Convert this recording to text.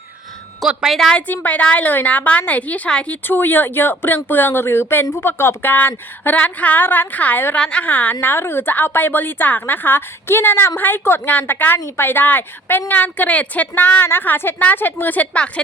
กดไปได้จิ้มไปได้เลยนะ บ้านไหนที่ใช้ทิชชู่เยอะๆเปลืองๆหรือเป็นผู้ประกอบการ ร้านค้าร้านขายร้านอาหารนะ หรือจะเอาไปบริจาคนะคะกี้แนะนำให้กดงานตะกร้านี้ไปได้ เป็นงานเกรดเช็ดหน้านะคะ เช็ดหน้าเช็ดมือเช็ดปากเช็ด